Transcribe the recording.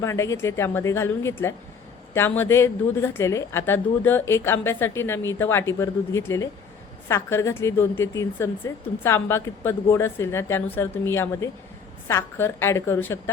भांडं घेतले, त्यामध्ये घालून घेतलं आहे. त्यामध्ये दूध घातलेले. आता दूध एक आंब्यासाठी ना मी इथं वाटीभर दूध घेतलेले. साखर घातली 2 ते 3 चमचे. तुमचा आंबा कितपत गोड असेल ना त्यानुसार तुम्ही यामध्ये साखर ॲड करू शकता.